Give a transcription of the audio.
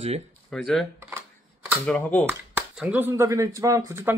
그럼 이제 장전을 하고, 장전 손잡이는 있지만 굳이